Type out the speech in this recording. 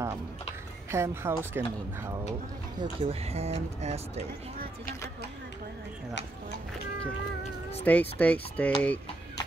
Ham House 嘅門口，呢個叫 Ham Estate，係啦。Stay, stay, stay。